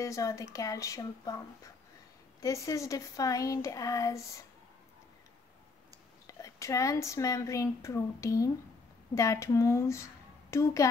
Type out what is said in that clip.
Or the calcium pump. This is defined as a transmembrane protein that moves two